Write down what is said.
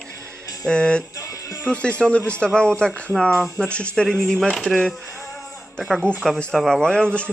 Tu z tej strony wystawało tak na 3-4 mm, taka główka wystawała. Ja ją.